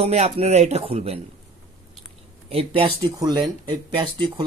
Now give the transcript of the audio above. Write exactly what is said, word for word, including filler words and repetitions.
প্রথমে আপনারা এটা খুলবেন, এই প্যাচটি খুললেন, এই প্যাচটি খোলা।